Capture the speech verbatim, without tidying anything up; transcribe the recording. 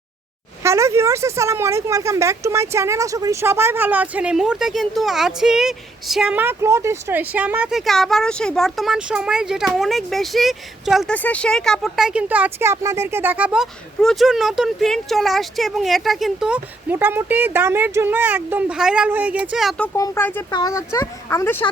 Hello viewers, আসসালামু আলাইকুম, welcome back to my channel. আশা করি সবাই ভালো আছেন। এই মুহূর্তে কিন্তু আছি শ্যামা ক্লথ স্টোরে। শ্যামা থেকে আবারও সেই বর্তমান সময়ে যেটা অনেক বেশি চলতেছে সেই কাপড়টাই কিন্তু আজকে আপনাদেরকে দেখাবো। প্রচুর নতুন প্রিন্ট চলে আসছে এবং এটা কিন্তু মোটামুটি দামের জন্য একদম ভাইরাল হয়ে গেছে, এত কম প্রাইসে পাওয়া যাচ্ছে। আমাদের সাথে।